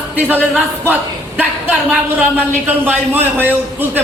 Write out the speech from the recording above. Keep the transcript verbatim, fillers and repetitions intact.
ত্রিশালের রাজপথ ডাক্তার মাহবুবুর রহমান লিটন ভাই ময় হয়ে তুলতে।